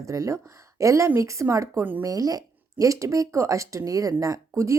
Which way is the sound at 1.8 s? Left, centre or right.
Right.